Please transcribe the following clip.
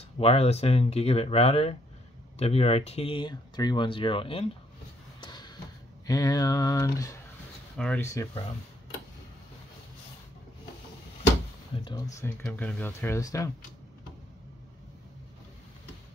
Wireless N gigabit router, WRT310N. And I already see a problem. I don't think I'm going to be able to tear this down.